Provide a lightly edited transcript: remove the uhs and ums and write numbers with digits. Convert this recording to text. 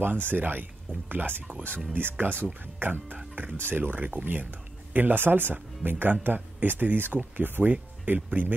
Caravanserai, un clásico, es un discazo, me encanta, se lo recomiendo. En la salsa, me encanta este disco que fue el primer